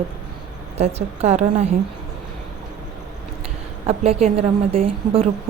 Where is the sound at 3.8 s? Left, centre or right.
Right.